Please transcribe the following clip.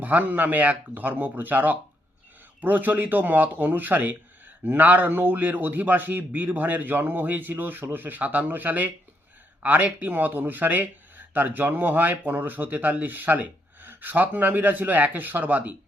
ভান নামে এক ধর্মপ্রচারক। প্রচলিত মত অনুসারে নারনৌলের অধিবাসী বীরভানের জন্ম হয়েছিল 1657 সালে। আরেকটি মত অনুসারে তার জন্ম হয় 1543 সালে। সতনামীরা ছিল একেশ্বরবাদী।